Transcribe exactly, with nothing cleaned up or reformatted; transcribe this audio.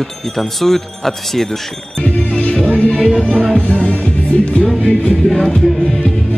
И танцуют от всей души. Школьная парта, пятерка и тряпка.